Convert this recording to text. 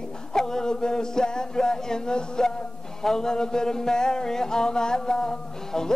A little bit of Sandra in the sun, a little bit of Mary all night long. A